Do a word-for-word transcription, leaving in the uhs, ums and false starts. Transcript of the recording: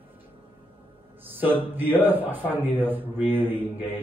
So the Earth, I find the Earth really engaging.